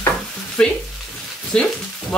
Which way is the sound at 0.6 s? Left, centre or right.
Centre.